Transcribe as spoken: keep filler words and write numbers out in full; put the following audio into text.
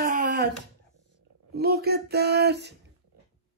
Look at that.